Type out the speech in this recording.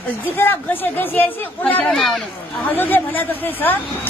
जितेर गइसकेपछि उनीहरू हजुरले भने जस्तै छ।